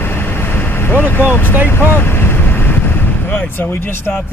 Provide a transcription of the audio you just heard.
Willicombe State Park. All right, so we just stopped